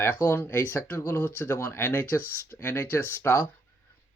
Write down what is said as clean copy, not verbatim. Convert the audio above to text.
এখন এই সেক্টরগুলো হচ্ছে যেমন NHS staff.